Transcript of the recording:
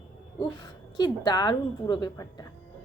উফ, কি দারুণ পুরো ব্যাপারটা।